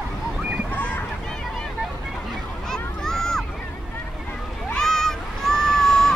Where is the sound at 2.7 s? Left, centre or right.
Centre.